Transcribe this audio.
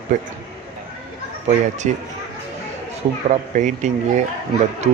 போயாச்சு. சூப்பராக பெயிண்டிங்கு இந்த.